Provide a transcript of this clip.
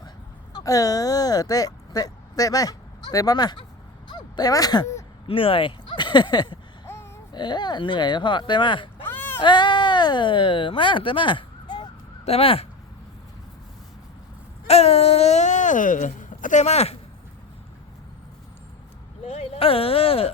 เออ เตะ เตะ เตะไป เตะบอลมา เตะมา เหนื่อย เออ เหนื่อยแล้วพ่อ เตะมา เออ มา เตะมา เตะมา เออ เอาเตะมา เลย เออ